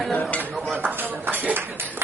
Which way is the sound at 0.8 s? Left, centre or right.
Right.